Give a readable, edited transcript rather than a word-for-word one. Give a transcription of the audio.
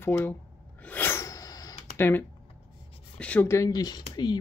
Foil. Damn it. Shugenja. Hey,